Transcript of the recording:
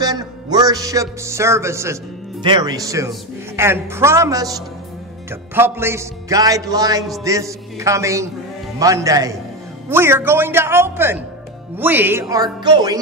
Worship services very soon and promised to publish guidelines this coming Monday. We are going to open. We are going.